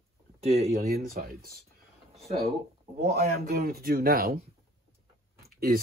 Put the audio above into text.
dirty on the insides. So what I am going to do now is